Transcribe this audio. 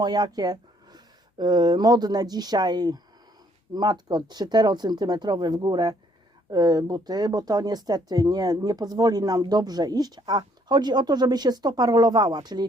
Jakie modne dzisiaj, matko, 3 centymetrowe w górę buty, bo to niestety nie pozwoli nam dobrze iść, a chodzi o to, żeby się stopa rolowała, czyli